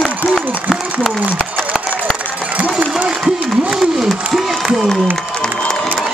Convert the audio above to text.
Tackle, number 19, Romeo Sansel.